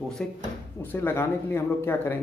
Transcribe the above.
तो उसे लगाने के लिए हम लोग क्या करेंगे।